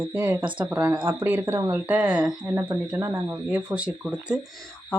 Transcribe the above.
கஷ்டப்படுறாங்க. அப்படி இருக்கிறவங்கள்ட்ட என்ன பண்ணிட்டோன்னா, நாங்கள் A4 sheet கொடுத்து.